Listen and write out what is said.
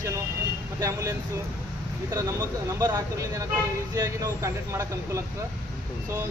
ಮತ್ತು ಆ್ಯಂಬುಲೆನ್ಸು, ಈ ಥರ ನಮ್ಮ ನಂಬರ್ ಹಾಕೋದ್ರಿಂದ ಏನಾಗ್ತದೆ, ಈಸಿಯಾಗಿ ನಾವು ಕಾಂಟ್ಯಾಕ್ಟ್ ಮಾಡೋಕೆ ಅನುಕೂಲ ಆಗ್ತದೆ. ಸೊ.